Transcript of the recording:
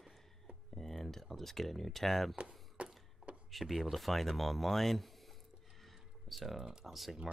And I'll just get a new tab. Should be able to find them online. So I'll say